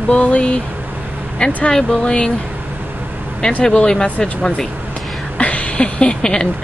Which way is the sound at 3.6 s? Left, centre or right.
Centre.